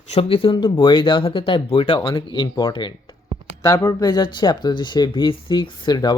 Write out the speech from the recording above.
সব কিছু কিন্তু বইয়ে দেওয়া থাকে, তাই বইটা অনেক ইম্পর্টেন্ট। তারপর পেয়ে যাচ্ছে আপনাদের সেই V6।